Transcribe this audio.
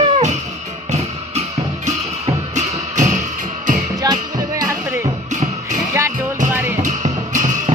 चाचू को देखो यार, अरे क्या ढोल मारे हैं।